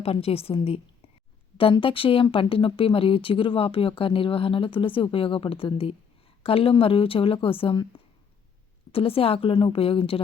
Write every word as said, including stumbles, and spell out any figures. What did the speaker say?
పనిచేస్తుంది. దంతక్షయం, పంటి నొప్పి మరియు చిగురువాపు యొక్క నిర్వహణలో తులసి ఉపయోగపడుతుంది. కళ్ళు మరియు చెవుల కోసం తులసి ఆకులను ఉపయోగించడం.